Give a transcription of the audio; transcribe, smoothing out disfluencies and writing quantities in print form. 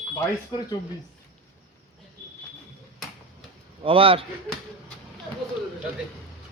22 করে 24। ওভার।